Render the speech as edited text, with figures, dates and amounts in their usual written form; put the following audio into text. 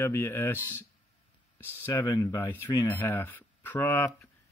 7 by 3.5 prop.